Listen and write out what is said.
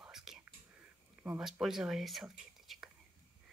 Глазки. Вот мы воспользовались салфеточками.